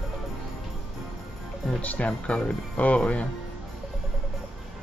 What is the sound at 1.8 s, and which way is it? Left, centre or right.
Speech, left.